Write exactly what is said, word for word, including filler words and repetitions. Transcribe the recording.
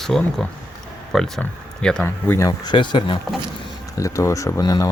Заслонку пальцем. Я там вийняв шестерню для того, щоб не.